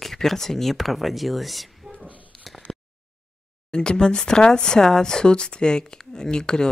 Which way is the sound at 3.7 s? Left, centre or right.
Left.